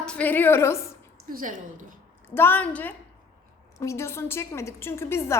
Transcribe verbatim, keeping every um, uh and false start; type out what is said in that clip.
Veriyoruz. Güzel oldu. Daha önce videosunu çekmedik çünkü biz de